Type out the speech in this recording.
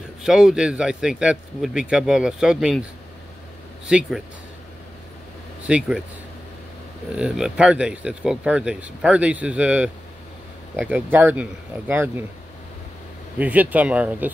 Sod is, I think that would be Kabbalah. Sod means secret. Secret. Pardes, that's called Pardes. Pardes is like a garden, a garden. Brigitte Tamar, this